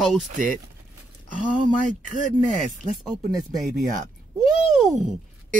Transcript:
Posted. Oh my goodness. Let's open this baby up. Woo!